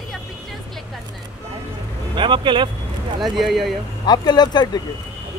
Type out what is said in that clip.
या pictures click करना है? मैम आपके लेफ्ट। आपके लेफ्ट साइड देखिए।